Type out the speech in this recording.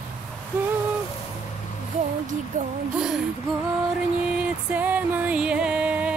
Гонги, гонги. В горнице моей.